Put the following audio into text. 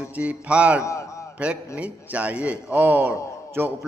सूची फाड़ फेंकनी चाहिए और जो।